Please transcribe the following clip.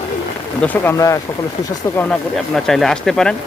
দর্শক, আমরা সকলে সুস্বাস্থ্য কামনা করি, আপনারা চাইলে আসতে পারেন।